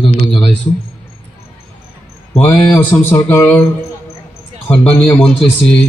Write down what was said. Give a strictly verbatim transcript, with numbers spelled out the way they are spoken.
অভিনন্দন জনাইছোঁ। মই অসম চৰকাৰৰ সন্মানীয় মন্ত্ৰী শ্ৰী।